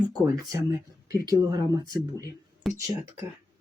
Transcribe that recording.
Кольцями пів кілограма цибулі. Дівчатка.